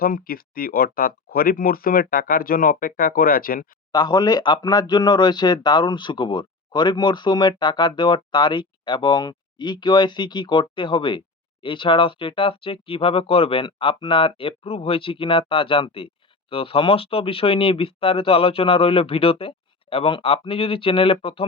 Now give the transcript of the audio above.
কিস্তি অর্থাৎ খরিফ মরশুমের টাকার জন্য অপেক্ষা করে আছেন, তাহলে আপনার জন্য রয়েছে দারুণ সুখবর। খরিফ মরশুমের টাকা দেওয়ার তারিখ এবং eKYC কি করতে হবে, এছাড়াও স্ট্যাটাস চেক কীভাবে করবেন, আপনার অ্যাপ্রুভ হয়েছে কিনা তা জানতে, তো সমস্ত বিষয় নিয়ে বিস্তারিত আলোচনা রইল ভিডিওতে। এবং আপনি যদি চ্যানেলে প্রথম